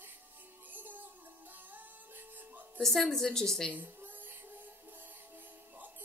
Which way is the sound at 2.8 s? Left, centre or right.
Centre.